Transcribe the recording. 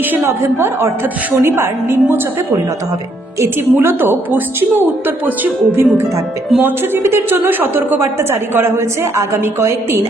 November অর্থাৎ শনিবার নিম্নচাপে পরিণত হবে। এটি মূলত পশ্চিম ও উত্তর পশ্চিম অভিমুখে থাকবে। মৎস্যজীবীদের জন্য সতর্কবার্তা জারি করা হয়েছে। আগামী কয়েকদিন।